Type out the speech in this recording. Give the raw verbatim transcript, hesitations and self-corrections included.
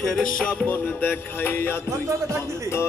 স্বপন দেখাইয়া তুই।